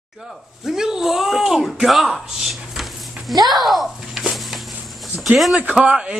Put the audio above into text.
Go. Leave me alone! Freaking gosh! No! Just get in the car and.